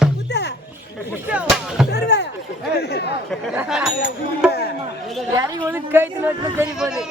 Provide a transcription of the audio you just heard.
இறங்கி வந்து கைத்துல வச்சு தெரிய போகுது.